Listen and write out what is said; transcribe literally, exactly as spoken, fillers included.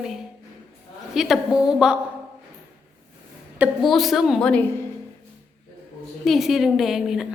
นี่ ที่ตะปูบ่ ตะปูซึมบ่นี่ นี่สีแดงๆนี่นะ